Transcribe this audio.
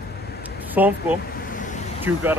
सौंफ को च्यू कर।